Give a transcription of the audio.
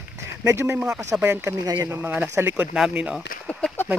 Medyo may mga kasabayan kami ngayon ng mga nasa likod namin, oh. May